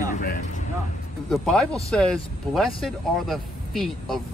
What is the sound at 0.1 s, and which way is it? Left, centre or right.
Speech, left.